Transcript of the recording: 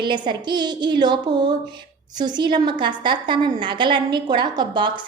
వెళ్ళేసరికి ఈలోపు సుశీలమ్మ కాస్త తన నగలన్నీ కూడా ఒక బాక్స్.